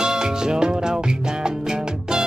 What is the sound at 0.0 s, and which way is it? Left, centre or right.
Music, centre.